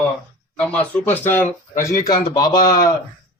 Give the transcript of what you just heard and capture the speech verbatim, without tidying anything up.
ನಮ್ಮ super star Rajinikanth ಬಾಬಾ.